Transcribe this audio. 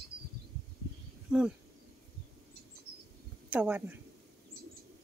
นู่น ตะวัน